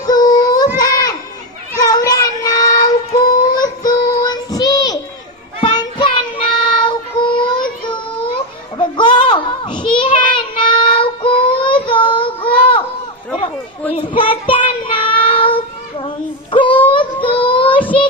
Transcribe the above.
सु सन, 94 कु जू शी, 95 कु जू गो, 96 कु जो गो, 97 कु जू शी.